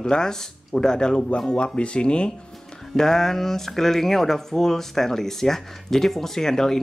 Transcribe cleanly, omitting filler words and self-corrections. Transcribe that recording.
Glass, udah ada lubang uap di sini dan sekelilingnya udah full stainless ya. Jadi fungsi handle ini